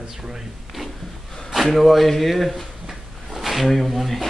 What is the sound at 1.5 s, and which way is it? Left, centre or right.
Speech, centre.